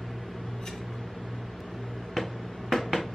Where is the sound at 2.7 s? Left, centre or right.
Centre.